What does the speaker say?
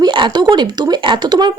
এত গরিব, তুমি এত তোমার।